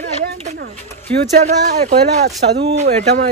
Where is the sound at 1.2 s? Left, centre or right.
Right.